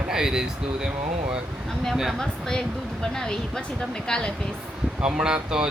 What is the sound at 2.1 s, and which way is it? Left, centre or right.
Speech, centre.